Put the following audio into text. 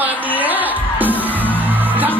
มาณเนี้ย ทำ